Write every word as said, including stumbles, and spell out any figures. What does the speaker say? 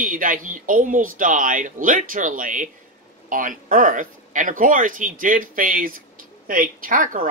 That he almost died, literally, on Earth. And of course, he did face a Kakarot.